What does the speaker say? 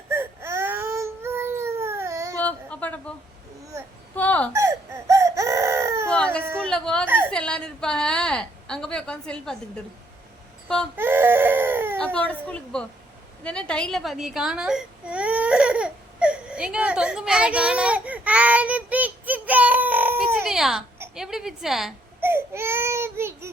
போ, அப்பாட்ட போ, போ போ. அங்கே ஸ்கூலில் போ, மிஸ் எல்லாரும் இருப்பாங்க. அங்கே போய் உட்காந்து செல் பார்த்துக்கிட்டு இரு. போ, அப்பாவோட ஸ்கூலுக்கு போ. இது என்ன டைல பாதியை காணோம்? எங்க தொங்கு மேல காணோம்? பிச்சிட்டியா? எப்படி பிச்ச?